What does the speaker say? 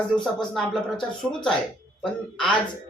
दिवसापासून आपला प्रचार सुरूच आहे, पण आज.